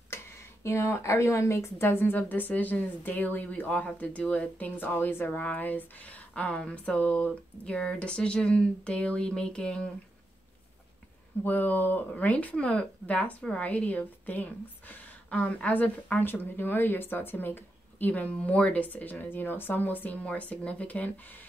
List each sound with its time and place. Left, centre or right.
0.7 s a woman's voice: left; by 9.8 s centre
11.4 s a woman's voice: left
20.2 s a woman's voice: left